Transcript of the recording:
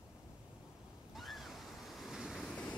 (no speech)